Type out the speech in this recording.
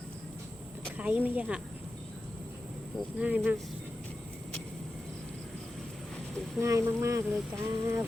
ตะไคร้ไม่ยาก ปลูกง่ายมาก ปลูกง่ายมากๆเลยจ้า